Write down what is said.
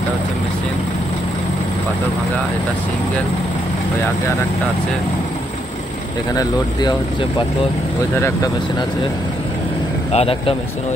এটা হচ্ছে মেশিন পাথর ভাঙা, এটা সিঙ্গেল, ওই আগে আর একটা আছে। এখানে লোড দেওয়া হচ্ছে পাথর, ওই ধারে একটা মেশিন আছে, আর একটা মেশিন।